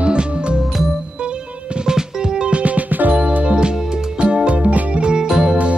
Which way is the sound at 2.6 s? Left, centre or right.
Right.